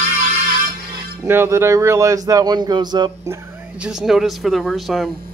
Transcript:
Now that I realize that one goes up, I just noticed for the first time.